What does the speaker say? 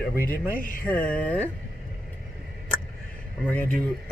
I redid my hair. And we're gonna do